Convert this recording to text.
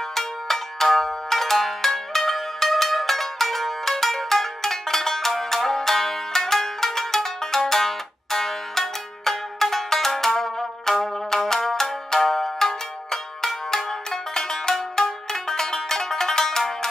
(no speech)